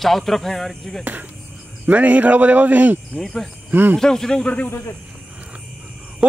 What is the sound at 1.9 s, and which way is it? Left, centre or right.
Speech, right.